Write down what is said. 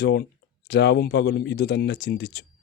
John രാവും പകലും ഇതുതന്നെ ചിന്തിച്ചു.